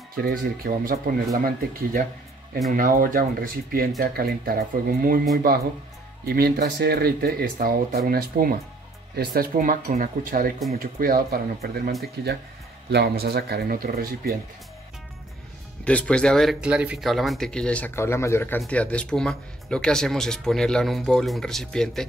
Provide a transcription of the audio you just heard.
Quiere decir que vamos a poner la mantequilla en una olla, un recipiente, a calentar a fuego muy muy bajo, y mientras se derrite esta va a botar una espuma. Esta espuma, con una cuchara y con mucho cuidado para no perder mantequilla, la vamos a sacar en otro recipiente. Después de haber clarificado la mantequilla y sacado la mayor cantidad de espuma, lo que hacemos es ponerla en un bol o un recipiente.